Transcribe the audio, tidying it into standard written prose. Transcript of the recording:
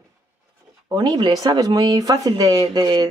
ponible, ¿sabes? Muy fácil de